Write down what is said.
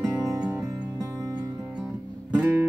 (no speech)